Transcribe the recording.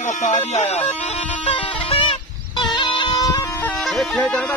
استاد ہی آیا۔ ایتھے جاندا۔